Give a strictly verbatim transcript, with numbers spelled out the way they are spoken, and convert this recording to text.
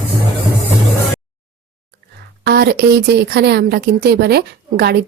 আর এই যে এখানে আমরা কিন্তু এবারে গাড়ি।